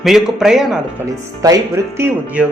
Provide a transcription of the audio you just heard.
మీ యొక్క ప్రయాణాలు ఫలిస్తాయి. వృత్తి ఉద్యోగ.